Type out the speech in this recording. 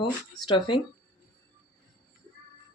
Stuffing.